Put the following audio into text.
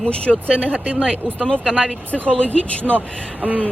що це негативна установка навіть психологічно.